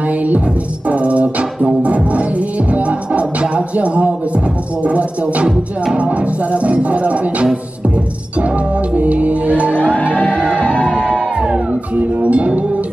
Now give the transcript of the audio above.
I ain't looking up. Don't wanna hear about your horoscope or what the future holds. Shut up and shut up and let's get started. Tarantino movie.